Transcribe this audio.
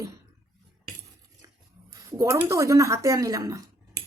গরম তো, ওই জন্য হাতে আর নিলাম না।